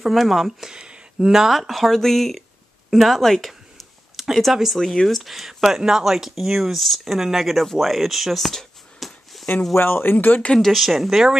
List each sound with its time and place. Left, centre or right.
0.0 s speech: centre
0.7 s a sound: right
1.3 s speech: centre
4.7 s speech: centre
5.0 s speech: centre
8.5 s a sound: centre
9.8 s speech: left
10.6 s speech: centre